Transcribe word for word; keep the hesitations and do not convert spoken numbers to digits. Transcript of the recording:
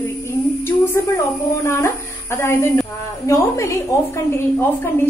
Inducible operon ആണ്. അതായത് normally of Kandi of condition.